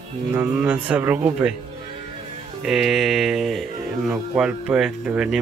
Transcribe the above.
No, no se preocupe. En lo cual pues le venimos.